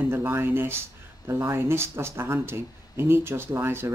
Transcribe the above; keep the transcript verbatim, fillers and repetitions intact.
The lioness. The lioness does the hunting, and he just lies around.